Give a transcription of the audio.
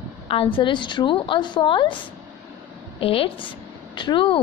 Answer is true or false? It's true.